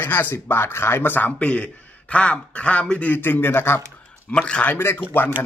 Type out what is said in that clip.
150 บาทขายมา 3 ปี ถ้าไม่ดีจริงเนี่ยนะครับ มันขายไม่ได้ทุกวันข